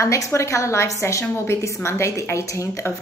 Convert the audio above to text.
Our next watercolor live session will be this Monday, the 18th of